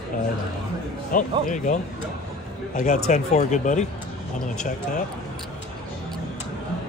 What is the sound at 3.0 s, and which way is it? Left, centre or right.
Speech, left.